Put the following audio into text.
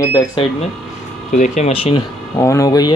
Back side में। तो देखिए मशीन ऑन हो गई है।